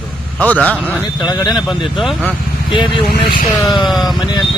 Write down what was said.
ಹೌದಾ? ನಮ್ಮ ಮನೆ ಕೆಳಗಡೆನೆ ಬಂದಿದ್ದು. KB Umesh ಮನೆ ಅಂತ.